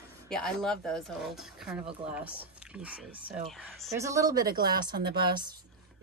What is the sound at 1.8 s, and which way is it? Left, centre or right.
Speech, centre.